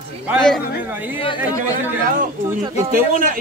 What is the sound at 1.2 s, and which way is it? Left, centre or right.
Speech, centre.